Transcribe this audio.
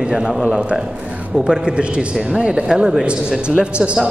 जाने वाला होता है, ऊपर की दृष्टि से, है ना। It elevates us, it lifts us up.